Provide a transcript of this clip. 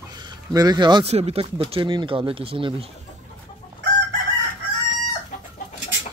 मेरे ख्याल से अभी तक बच्चे नहीं निकाले किसी ने भी।